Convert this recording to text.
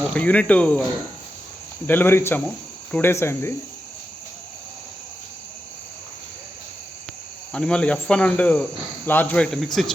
ఒక unit delivery ఇచ్చాము, 2 days అయింది. Animal F1 and large white mix ఇచ్చాము.